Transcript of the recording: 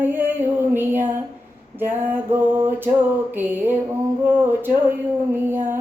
ઉમિયા, જાગો છો કે ઊંઘો છો ઉમિયા?